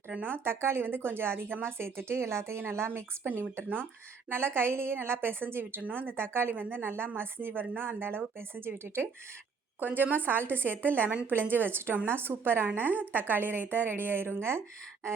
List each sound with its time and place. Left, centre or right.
0.2 s a woman's voice: right
3.5 s a woman's voice: right